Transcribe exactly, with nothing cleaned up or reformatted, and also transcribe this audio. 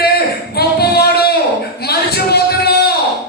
గొప్పవాడు మర్చిపోతున్నావు.